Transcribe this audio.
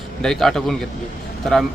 Direct आटोपून घेतली. तर.